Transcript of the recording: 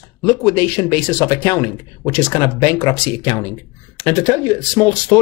Liquidation basis of accounting, which is kind of bankruptcy accounting. And to tell you a small story.